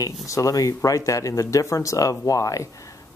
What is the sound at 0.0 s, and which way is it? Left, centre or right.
Speech, left.